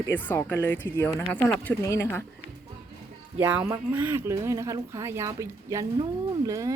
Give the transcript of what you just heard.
11 ศอกกันเลยทีเดียวนะคะสำหรับชุดนี้นะคะ ยาวมากๆเลยนะคะ ลูกค้ายาวไปยันนู่นเล